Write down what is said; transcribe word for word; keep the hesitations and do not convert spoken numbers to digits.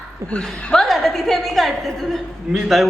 बघ आता तिथे मी काढते तुला. मी नाही.